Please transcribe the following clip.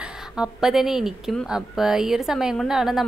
അപ്പം തന്നെ എനിക്കും. അപ്പോൾ ഈ ഒരു സമയം കൊണ്ടാണ്.